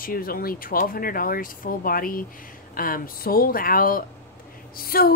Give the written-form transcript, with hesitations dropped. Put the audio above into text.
She was only $1,200 full body, sold out. So